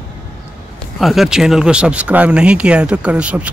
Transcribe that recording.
अगर चैनल को सब्सक्राइब नहीं किया है तो करें सब्सक्राइब।